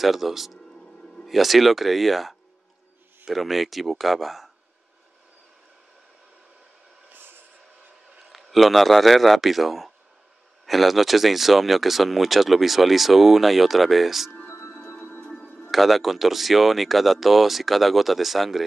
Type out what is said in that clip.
Cerdos. Y así lo creía, pero me equivocaba. Lo narraré rápido. En las noches de insomnio, que son muchas, lo visualizo una y otra vez. Cada contorsión y cada tos y cada gota de sangre.